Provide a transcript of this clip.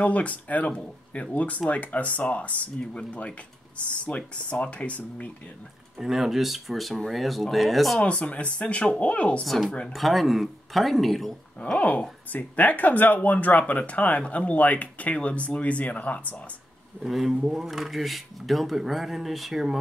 Looks edible. It looks like a sauce you would like saute some meat in. And now just for some razzle dazzle. Oh, some essential oils, my friend. Pine needle. Oh, see, that comes out one drop at a time, unlike Caleb's Louisiana hot sauce. And then, boy, we just dump it right in this here.